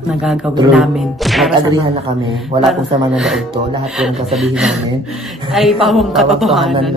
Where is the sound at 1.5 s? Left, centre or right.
Centre.